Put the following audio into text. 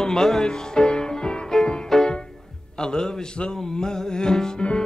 Much. I love you so much.